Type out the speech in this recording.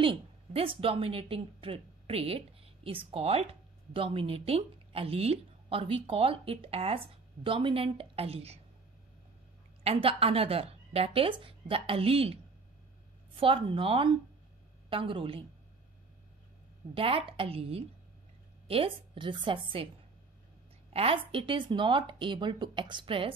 This dominating trait is called dominating allele, or we call it as dominant allele. And the another, that is the allele for non-tongue rolling, that allele is recessive, as it is not able to express.